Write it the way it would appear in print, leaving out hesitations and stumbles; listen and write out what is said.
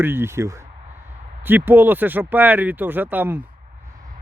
Горіхів. Ті полоси, що перві, то вже там.